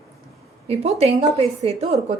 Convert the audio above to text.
இப்போது தேங்காய் பேஸ்ட் சேர்த்து ஒரு கொதி.